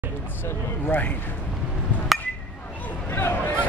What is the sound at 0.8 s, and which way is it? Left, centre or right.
Speech, left.